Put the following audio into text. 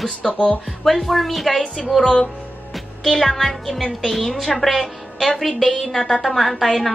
Gusto ko. Well, for me guys, siguro, kailangan i-maintain. Siyempre, everyday na tatamaan tayo ng